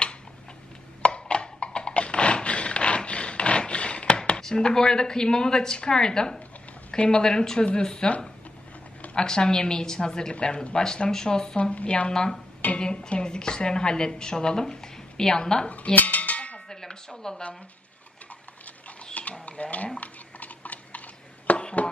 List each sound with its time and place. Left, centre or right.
1.0 s music: left
3.1 s rub: left
4.4 s a sound: centre
4.6 s a woman's voice: left
9.1 s a woman's voice: left
11.1 s a woman's voice: left
11.7 s speech: left
12.1 s a woman's voice: left
15.9 s cowbell: left
16.6 s tubular bells: centre
19.2 s livestock: left
19.5 s speech: left
20.0 s a sound: left